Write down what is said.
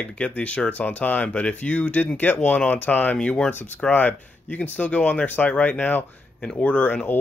To get these shirts on time, but if you didn't get one on time, you weren't subscribed, you can still go on their site right now and order an old.